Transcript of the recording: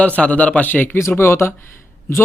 7521 रुपये होता. जो.